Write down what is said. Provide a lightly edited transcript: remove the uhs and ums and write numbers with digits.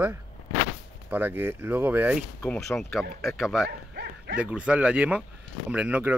Para que luego veáis cómo es capaz de cruzar la yema. Hombre, no creo.